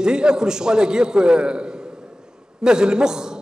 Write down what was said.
Akk lecɣal-agi akk, ma d lmux,